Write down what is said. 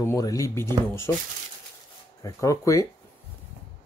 Rumore libidinoso. Eccolo qui.